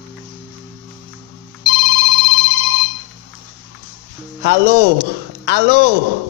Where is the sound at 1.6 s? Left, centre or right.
Right.